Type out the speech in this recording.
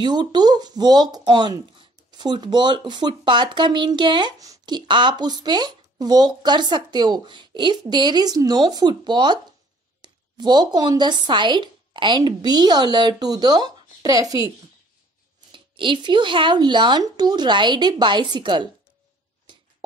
You to walk on. Footpath का mean क्या है कि आप उस पे वॉक कर सकते हो। If there is no footpath, walk on the side and be alert to the traffic. If you have learn to ride a bicycle.